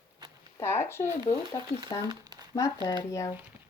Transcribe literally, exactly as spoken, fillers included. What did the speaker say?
Tak, żeby był taki sam materiał.